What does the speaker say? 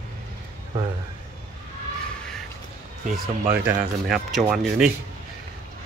បាទនេះសំបីតែសម្រាប់ជាន់យើងនេះ។